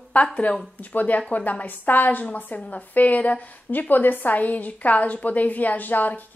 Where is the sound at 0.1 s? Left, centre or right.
Left.